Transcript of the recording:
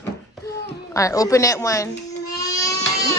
All right, open that one.